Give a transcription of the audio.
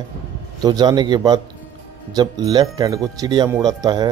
तो जाने के बाद जब लेफ्ट हैंड को चिड़िया मोड़ आता है।